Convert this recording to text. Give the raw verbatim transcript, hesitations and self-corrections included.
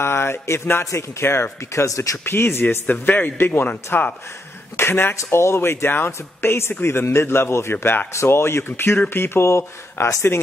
Uh, if not taken care of, because the trapezius, the very big one on top, connects all the way down to basically the mid-level of your back. So all you computer people uh, sitting